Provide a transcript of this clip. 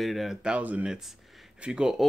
At 1,000 nits. If you go